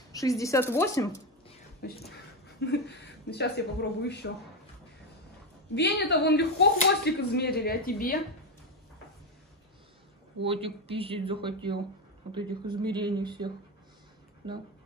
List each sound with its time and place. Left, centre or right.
0.1 s a woman's voice: centre
2.6 s speech: left
5.8 s speech: left
10.4 s speech: right